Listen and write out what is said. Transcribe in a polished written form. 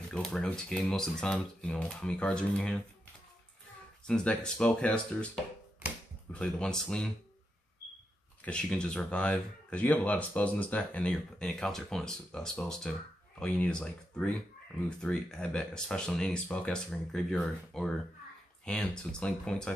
Go for an OTK most of the time, you know how many cards are in your hand. Since the deck is spellcasters, we play the one Selene, because she can just revive. Because you have a lot of spells in this deck, and it counts your opponent's spells too. All you need is like 3, remove 3, add back a special on any spellcaster from your graveyard or hand to its link point type.